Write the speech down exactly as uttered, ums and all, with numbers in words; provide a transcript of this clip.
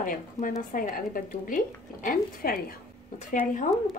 كما أنا صايرة قريبه دوبلي. الآن نطفي عليها، نطفي عليها.